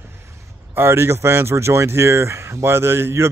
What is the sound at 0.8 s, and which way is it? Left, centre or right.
Speech, right.